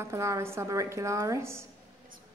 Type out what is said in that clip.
Papillaris subauricularis.